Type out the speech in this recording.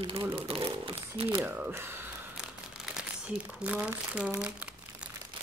Là là, c'est quoi ça?